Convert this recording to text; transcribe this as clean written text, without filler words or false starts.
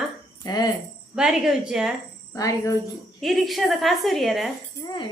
ಬಾರಿ ಗೌಜ. ಬಾರಿ ಗೌಜಿ. ಈ ರಿಕ್ಷಾದ ಕಾಸೂರಿಯರ?